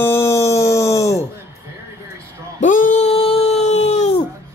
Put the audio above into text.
Boo!